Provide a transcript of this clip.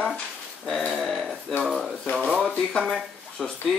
Θεωρώ ότι είχαμε σωστή.